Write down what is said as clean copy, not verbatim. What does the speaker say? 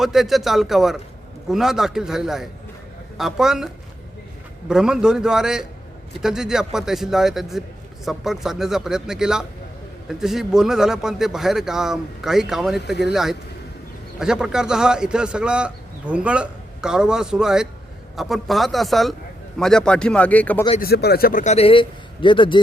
व त्याच्या चालकावर गुन्हा दाखल झालेला आहे. आपण भ्रमणध्वनीद्वारे इथलचे जे अप्पर तहसीलदार आहेत त्यांच्याशी संपर्क साधण्याचा प्रयत्न केला, त्यांच्याशी बोलणं झालं, पण ते बाहेर काही कामानिमित्त गेलेले आहेत. अशा प्रकारचा हा इथं सगळा भोंगळ कारोबार सुरू आहे. आपण पाहत असाल माझ्या पाठीमागे का बघा, जसे अशा प्रकारे हे जे तर जे.